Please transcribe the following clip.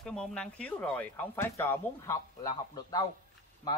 Cái môn năng khiếu rồi, không phải trò muốn học là học được đâu. Mà.